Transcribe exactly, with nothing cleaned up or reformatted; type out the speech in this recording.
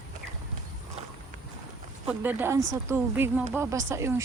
Pagdadaan sa tubig, mababasa yung.